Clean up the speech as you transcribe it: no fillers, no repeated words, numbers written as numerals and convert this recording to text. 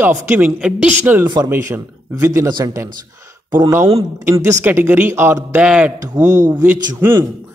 Of giving additional information within a sentence. Pronoun in this category are that, who, which, whom.